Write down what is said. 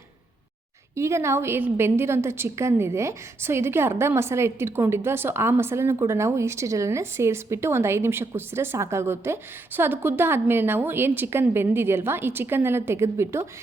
ಈಗ ನಾವು ಏನು ಬೆಂದಿರೋಂಥ ಚಿಕನ್ ಇದೆ, ಸೊ ಇದಕ್ಕೆ ಅರ್ಧ ಮಸಾಲೆ ಎತ್ತಿಟ್ಕೊಂಡಿದ್ವ. ಸೊ ಆ ಮಸಾಲೆನೂ ಕೂಡ ನಾವು ಈ ಸ್ಟೇಜಲ್ಲೇ ಸೇರಿಸ್ಬಿಟ್ಟು ಒಂದು 5 ನಿಮಿಷ ಕುದಿಸಿದ್ರೆ ಸಾಕಾಗುತ್ತೆ. ಸೊ ಅದು ಕುದ್ದಾದಮೇಲೆ ನಾವು ಏನು ಚಿಕನ್ ಬೆಂದಿದೆಯಲ್ವ, ಈ ಚಿಕನ್ನೆಲ್ಲ ತೆಗೆದುಬಿಟ್ಟು.